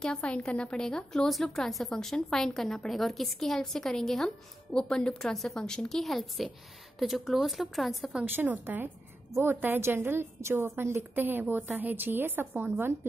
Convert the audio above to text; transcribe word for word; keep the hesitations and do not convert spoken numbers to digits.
क्या फाइंड करना पड़ेगा? Close loop transfer function find करना पड़ेगा। और किसकी हेल्प से करेंगे हम? Open loop transfer function की हेल्प से। तो जो close loop transfer function होता है वो होता है, जनरल जो अपन लिखते हैं वो होता है G S upon one.